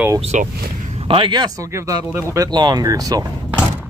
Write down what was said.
So I guess I'll give that a little bit longer. So.